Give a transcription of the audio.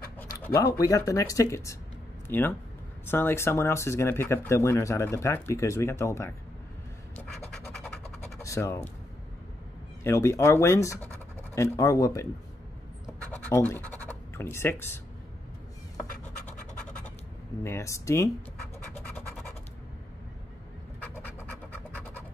Well, we got the next tickets, you know? It's not like someone else is going to pick up the winners out of the pack because we got the whole pack. So, it'll be our wins and our whooping. Only. 26. Nasty.